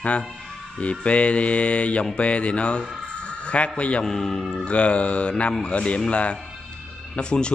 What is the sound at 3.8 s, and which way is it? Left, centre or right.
Mantra, left.